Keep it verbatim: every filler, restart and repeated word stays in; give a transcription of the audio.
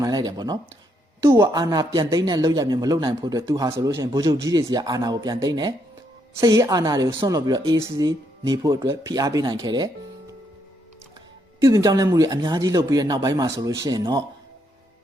နိုင်လိုက်တယ်ပေါ့နော်။သူ့ကိုအာဏာပြန်သိမ်းတဲ့လုပ်ရပ်မျိုးမလုပ်နိုင်ဖို့အတွက်သူဟာဆိုလို့ရှိရင်ဗိုလ်ချုပ်ကြီးတွေဆီကအာဏာကိုပြန်သိမ်းတယ်။စစ်ရေးအာဏာတွေကိုစွန့်လွှတ်ပြီးတော့ အေးအေးဆေးဆေးနေဖို့အတွက်ဖိအားပေးနိုင်ခဲ့တယ်။ပြုပြင်ပြောင်းလဲမှုတွေအများကြီးလုပ်ပြီးတဲ့နောက်ပိုင်းမှာဆိုလို့ရှိရင်တော့။